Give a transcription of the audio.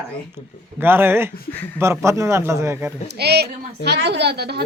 गार आहे, बर्फात आणलास काय का रे? ए, हात धुजा आता.